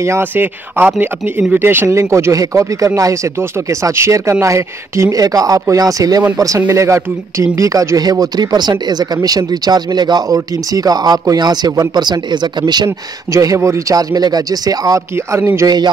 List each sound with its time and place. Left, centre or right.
0.2 s speech: right
1.9 s a man's voice: right
13.3 s speech: right
13.6 s speech: right
13.9 s speech: right
15.6 s a man's voice: right